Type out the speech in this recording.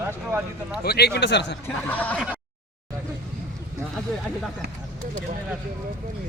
हो, एक minute sir, sir.